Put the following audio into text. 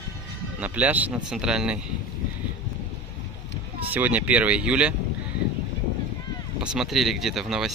На пляж, на центральный. Сегодня 1 июля. Посмотрели где-то в новостях.